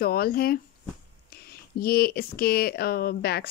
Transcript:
Shawl है ये, इसके बैक।